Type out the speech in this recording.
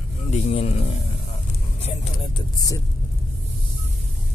Dingin, ventilated seat.